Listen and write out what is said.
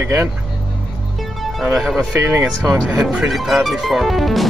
Again, and I have a feeling it's going to head pretty badly for him.